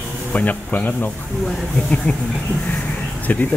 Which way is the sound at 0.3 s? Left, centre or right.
Left.